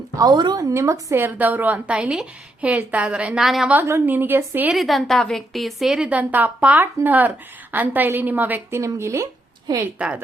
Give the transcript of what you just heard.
ಅವರು ನಿಮಗ್ ಸೇರಿದವರು ಅಂತ ಇಲ್ಲಿ ಹೇಳ್ತಾ ಇದಾರೆ. ನಾನು ಯಾವಾಗ್ಲೂ ನಿನಗೆ ಸೇರಿದಂತ ವ್ಯಕ್ತಿ, ಸೇರಿದಂತ ಪಾರ್ಟ್ನರ್ ಅಂತ ಇಲ್ಲಿ ನಿಮ್ಮ ವ್ಯಕ್ತಿ ನಿಮ್ಗೆ ಇಲ್ಲಿ ಹೇಳ್ತಾ ಇದ್ದಾರೆ.